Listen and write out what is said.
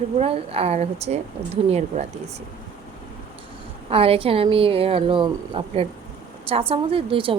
গুঁড়া আর হচ্ছে ধনিয়ার গুঁড়া দিয়েছি। আর এখানে আমি হলো আপনার চা চামচের 2 চামচ।